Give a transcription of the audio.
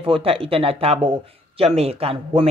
Out of it and a talk about Jamaican women.